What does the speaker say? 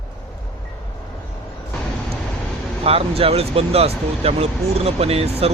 Form ज्यावेळेस बंद असतो त्यामुळे पूर्णपणे सर्व.